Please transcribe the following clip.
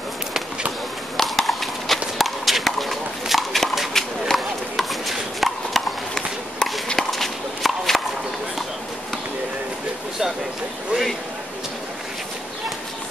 Three.